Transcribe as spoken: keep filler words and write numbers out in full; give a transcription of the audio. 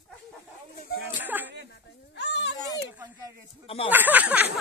Amau.